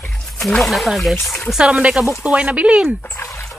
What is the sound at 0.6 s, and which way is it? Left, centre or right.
Speech, centre.